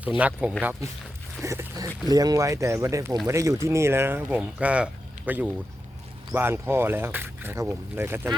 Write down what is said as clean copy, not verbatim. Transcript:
สุนัขผมครับ เลี้ยงไว้แต่ไม่ได้ผมไม่ได้อยู่ที่นี่แล้วนะครับผมก็ไปอยู่ บ้านพ่อแล้วนะครับผมเลยก็จะ